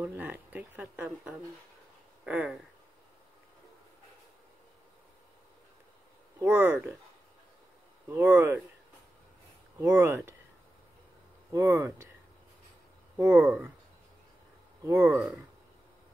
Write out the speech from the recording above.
Lại cách phát âm âm R. Word, word, word, word, word, word.